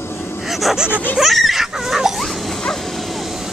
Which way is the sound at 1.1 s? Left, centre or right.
Centre.